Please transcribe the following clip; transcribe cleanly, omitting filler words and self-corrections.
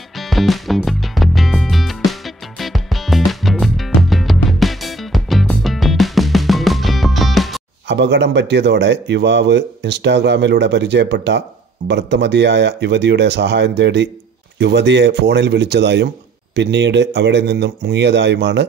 അപകടം പറ്റിയതോടെ യുവാവ് ഇൻസ്റ്റാഗ്രാമിലൂടെ പരിചയപ്പെട്ട ഭർത്തമതിയായ യുവതിയുടെ സഹായം തേടി യുവതിയെ ഫോണിൽ വിളിച്ചതായും പിന്നീട് അവിടെ നിന്നും മുങ്ങിയതായുമാണ്.